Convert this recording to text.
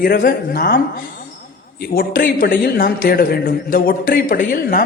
இரவை நாம் ஒற்றைப்படையில் நாம் தேட வேண்டும். இந்த ஒற்றைப்படையில் நாம்